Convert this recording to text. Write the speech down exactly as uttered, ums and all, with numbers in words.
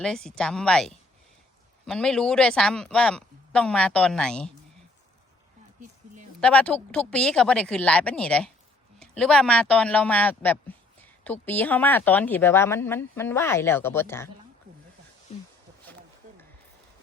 เลยสิจำไว้ มันไม่รู้ด้วยซ้ำว่าต้องมาตอนไหน แต่ว่าทุกทุกปีก็บ่ได้ขึ้นหลายปานนี้ได้ หรือว่ามาตอนเรามาแบบทุกปีเฮามาตอนที่แบบว่ามันมันมันว่ายแล้วก็บ่จัก กำลังขึ้นเลยจ้ะกำลังขึ้น